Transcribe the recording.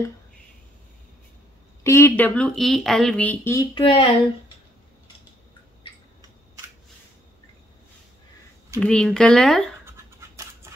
TWELVE 12. Green color.